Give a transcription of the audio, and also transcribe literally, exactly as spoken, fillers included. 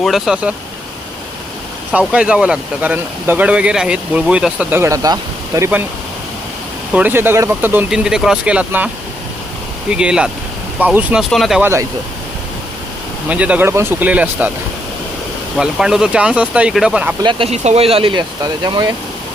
थोडंसं असं सावकाश जावं लागतं, कारण दगड वगैरे आहेत, बुळबुळीत असतात दगड. आता तरी पण थोडेसे दगड फक्त दोन तीन तिथे क्रॉस केलात ना की गेलात. पाऊस नसतो ना तेव्हा जायचं, म्हणजे दगड पण सुकलेले असतात. वलपांडोचा चान्स असता इकडं, पण आपल्या तशी सवय झालेली असतात, त्याच्यामुळे.